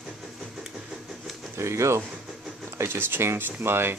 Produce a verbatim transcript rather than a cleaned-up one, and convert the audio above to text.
There you go. I just changed my